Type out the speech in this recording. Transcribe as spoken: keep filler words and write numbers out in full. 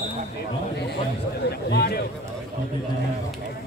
Điểm.